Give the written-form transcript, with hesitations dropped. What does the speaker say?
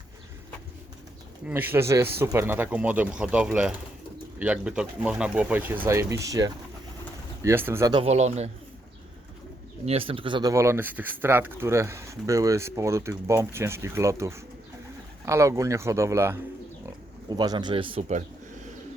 Myślę, że jest super na taką młodą hodowlę. Jakby to można było powiedzieć, jest zajebiście. Jestem zadowolony. Nie jestem tylko zadowolony z tych strat, które były z powodu tych bomb, ciężkich lotów. Ale ogólnie hodowla uważam, że jest super.